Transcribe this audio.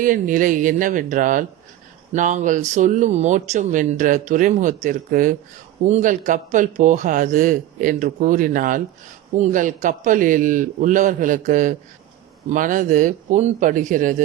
நிலை என்னவென்றால், நாங்கள் சொல்லும் மோட்சம் என்ற துறைமுகத்திற்கு உங்கள் கப்பல் போகாது என்று கூறினால் உங்கள் கப்பலில் உள்ளவர்களுக்கு மனது புண்படுகிறது.